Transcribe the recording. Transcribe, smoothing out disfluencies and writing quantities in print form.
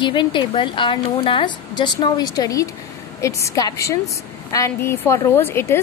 Given table are known as, just now we studied its captions, and the for rows it is.